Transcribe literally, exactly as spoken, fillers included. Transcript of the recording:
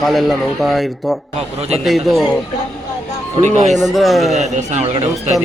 ಕಾಲೆಲ್ಲ ನೋವ್ತಾ ಇತ್ತು. ಮತ್ತು ಇದು ಫುಲ್ಲು ಏನಂದರೆ ದೇವಸ್ಥಾನ ಒಳಗಡೆ ಹೋಗ್ತಾ.